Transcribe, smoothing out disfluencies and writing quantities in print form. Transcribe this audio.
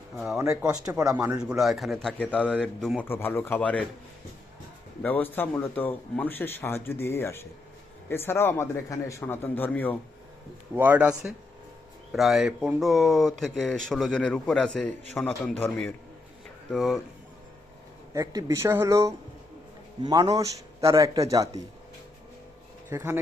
অনেক কষ্টে পড়া মানুষগুলো এখানে থাকে, তাদের দুমুঠো ভালো খাবারের ব্যবস্থা মূলত মানুষের সাহায্য দিয়েই আসে। এছাড়াও আমাদের এখানে সনাতন ধর্মীয় ওয়ার্ড আছে, প্রায় 15 থেকে 16 জনের উপর আছে সনাতন ধর্মীয়। তো একটি বিষয় হলো, মানুষ তারা একটা জাতি, সেখানে।